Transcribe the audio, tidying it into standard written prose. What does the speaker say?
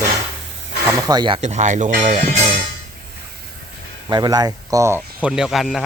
ลง เขาไม่ค่อยอยากจะถ่ายลงเลยอ่ะ ไม่เป็นไรก็คนเดียวกันนะ